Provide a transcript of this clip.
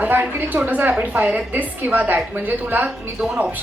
आता आणखीन एक छोटंसं रॅपिड फायर आहे, दिस किंवा दॅट. म्हणजे तुला मी दोन ऑप्शन.